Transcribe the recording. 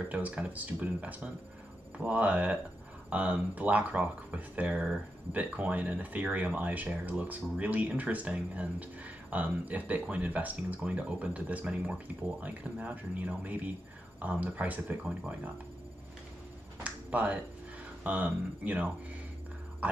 Crypto is kind of a stupid investment, but BlackRock with their Bitcoin and Ethereum iShare looks really interesting, and if Bitcoin investing is going to open to this many more people, I could imagine, maybe the price of Bitcoin going up. But, you know, I